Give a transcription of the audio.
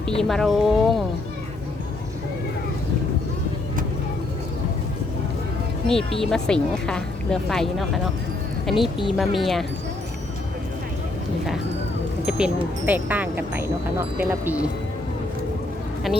ปีมะโรง นี่ปีมะสิงค่ะ เรือไฟเนาะค่ะเนาะอันนี้ปีมะเมีย นี่ค่ะ มันจะเป็นแตกต่างกันไปเนาะค่ะเนาะแต่ละปี อันนี้